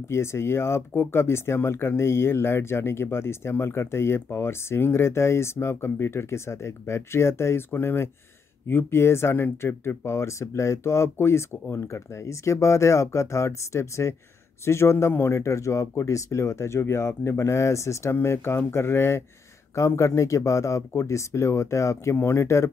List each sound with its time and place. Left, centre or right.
0.1 s speech: left